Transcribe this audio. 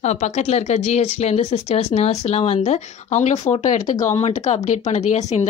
பக்கத்தில் இருக்க ஜிஹெச்லேருந்து சிஸ்டர்ஸ், நர்ஸ்லாம் வந்து அவங்களும் ஃபோட்டோ எடுத்து கவர்மெண்ட்டுக்கு அப்டேட் பண்ணுது. எஸ், இந்த